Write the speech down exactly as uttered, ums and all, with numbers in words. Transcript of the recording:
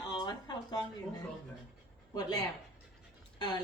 อ๋อเข้ากล้องอยู่นะ หมดแล้ว เออ